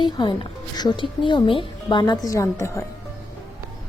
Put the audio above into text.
হয় না, সঠিক নিয়মে বানাতে জানতে হয়।